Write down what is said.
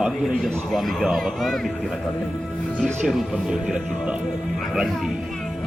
ఆంజనేయ స్వామిగా అవతారమెత్తిన కథను దృశ్య రూపంలో తిలకిద్దాం రండి.